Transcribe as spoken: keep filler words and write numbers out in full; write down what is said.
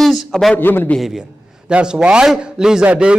About human behavior. That's why Lisa Davis.